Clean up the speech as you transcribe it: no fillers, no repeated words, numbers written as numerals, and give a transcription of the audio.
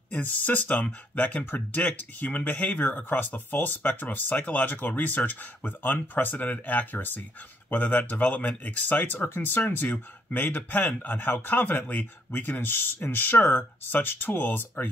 system that can predict human behavior across the full spectrum of psychological research with unprecedented accuracy. Whether that development excites or concerns you may depend on how confidently we can ensure such tools are